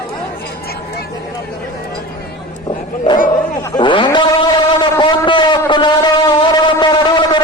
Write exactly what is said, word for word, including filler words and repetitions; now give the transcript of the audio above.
రెండవ రౌండ్ పూర్తి చేసుకున్నారు. ఆరు వందల అడుగుల.